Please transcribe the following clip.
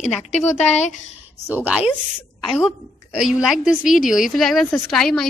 Inactive होता है। So guys, I hope you like this video. If you like, then subscribe my